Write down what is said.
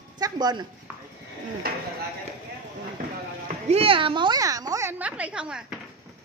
Sát bên à. Ừ. Với mối à, mối anh bắt đây không à.